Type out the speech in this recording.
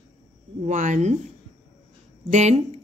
1, then